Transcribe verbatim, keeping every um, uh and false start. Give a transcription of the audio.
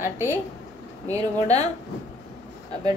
కాబట్టి మీరు కూడా.